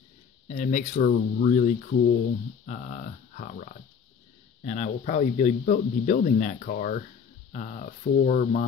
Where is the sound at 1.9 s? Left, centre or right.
Left.